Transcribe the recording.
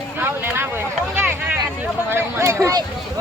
เอาแนะนำเลย